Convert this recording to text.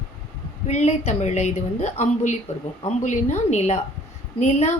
பிள்ளை தமிழில் இது வந்து அம்புலி பருவம். அம்புலினா நிலா. நிலா.